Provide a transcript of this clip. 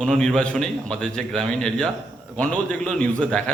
কোনো নির্বাচনেই আমাদের যে গ্রামীণ এরিয়া গণ্ডগোল যেগুলো নিউজে দেখায়।